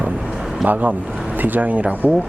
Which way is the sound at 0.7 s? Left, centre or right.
Right.